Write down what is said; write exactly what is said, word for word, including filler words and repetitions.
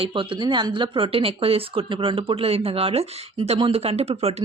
అయిపోతుంది. నేను అందులో ప్రోటీన్ ఎక్కువ తీసుకుంటున్నాను. ఇప్పుడు రెండు పూటలు తింటున్నా కాబట్టి ఇంత ముందు కంటే ఇప్పుడు ప్రోటీన్.